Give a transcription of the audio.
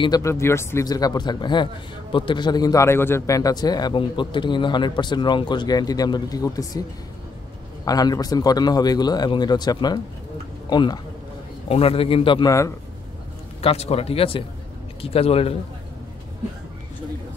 কিন্তু আপনার ভিউয়ার্স স্লিভসের কাপড় থাকবে। হ্যাঁ, প্রত্যেকটার সাথে কিন্তু 2.5 গজের প্যান্ট আছে এবং প্রত্যেকটা কিন্তু 100% রং কোষ গ্যারান্টি দিয়ে আমরা বিক্রি করতেছি। আর 100% কটনও হবে এগুলো। এবং এটা হচ্ছে আপনার ওড়না, ওড়নাটাতে কিন্তু আপনার কাজ করা, ঠিক আছে? কী কাজ বলে এটা?